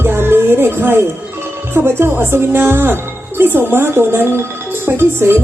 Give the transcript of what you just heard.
ยามนี้ได้ไข้ ข้าพเจ้าอัศวินาได้ส่งม้าตัวนั้นไปที่เส